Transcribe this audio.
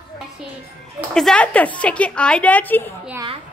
Is that the second eye, Daddy? Yeah.